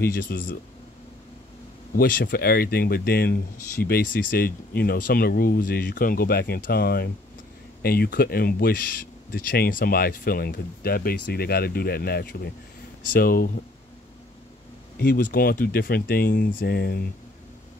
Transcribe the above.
He just was wishing for everything, but then she basically said, you know, some of the rules is you couldn't go back in time and you couldn't wish to change somebody's feeling, because that basically they got to do that naturally. So he was going through different things, and